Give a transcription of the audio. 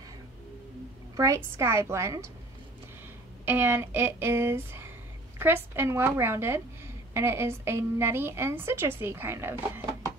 Bright Sky Blend, and it is crisp and well-rounded, and it is a nutty and citrusy kind of.